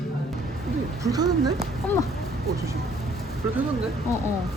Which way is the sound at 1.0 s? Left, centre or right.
Centre.